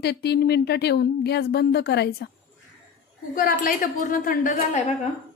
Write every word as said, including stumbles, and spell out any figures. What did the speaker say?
ते तीन मिनिटं ठेवून गॅस बंद करायचा. कुकर आपला इथं पूर्ण थंड झालाय बघा.